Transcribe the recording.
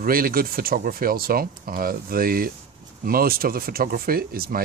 Really good photography also. The most of the photography is made.